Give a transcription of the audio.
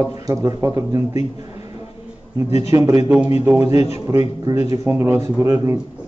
474 din 1 decembrie 2020, proiect lege Fondul Asigurărilor.